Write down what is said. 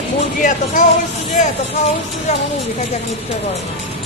মুরগি এত খাওয়া হচ্ছে যে, এত খাওয়া হচ্ছে যে আমার মুরগি খাইতে এখন ইচ্ছা করে না।